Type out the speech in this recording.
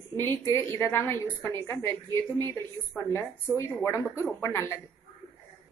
Milk இதை தாங்க use பண்ணியிருக்கேன். வேறு எதுவுமே இதில் யூஸ் பண்ணல. ஸோ இது உடம்புக்கு ரொம்ப நல்லது.